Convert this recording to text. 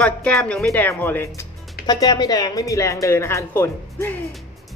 แก้มยังไม่แดงพอเลย ถ้าแก้มไม่แดงไม่มีแรงเดินนะฮะทุกคน